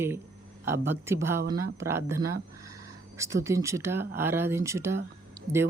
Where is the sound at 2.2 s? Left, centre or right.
Right.